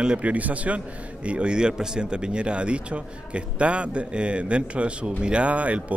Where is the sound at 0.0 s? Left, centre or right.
Centre.